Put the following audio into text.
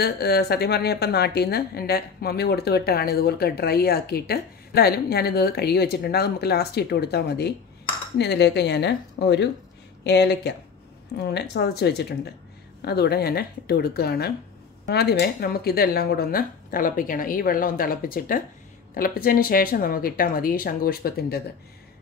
സത്യം പറഞ്ഞാൽ ഇപ്പം നാട്ടിൽ നിന്ന് എന്റെ മമ്മി കൊടുത്തു വിട്ടാണ് ഇതുപോലൊക്കെ ഡ്രൈ ആക്കിയിട്ട്. എന്തായാലും ഞാനിത് കഴുകി വെച്ചിട്ടുണ്ട്, അത് നമുക്ക് ലാസ്റ്റ് ഇട്ട് കൊടുത്താൽ മതി. പിന്നെ ഇതിലേക്ക് ഞാൻ ഒരു ഏലക്ക അങ്ങനെ ചതച്ച് വെച്ചിട്ടുണ്ട്, അതുകൂടെ ഞാൻ ഇട്ട് കൊടുക്കുകയാണ്. ആദ്യമേ നമുക്കിതെല്ലാം കൂടെ ഒന്ന് തിളപ്പിക്കണം. ഈ വെള്ളം ഒന്ന് തിളപ്പിച്ചതിന് ശേഷം നമുക്ക് ഇട്ടാൽ മതി ഈ ശംഖുപുഷ്പത്തിന്റെത്.